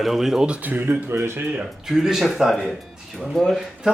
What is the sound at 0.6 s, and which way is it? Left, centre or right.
Speech, right.